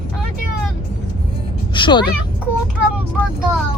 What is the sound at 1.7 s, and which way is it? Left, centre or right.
Speech, centre.